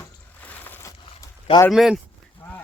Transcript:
Carmen.